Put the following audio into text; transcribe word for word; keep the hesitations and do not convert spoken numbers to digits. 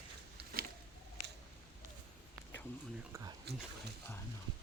ชมบรรยากาศที่สวยผาหนาม